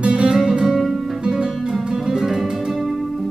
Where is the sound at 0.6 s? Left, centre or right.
Centre.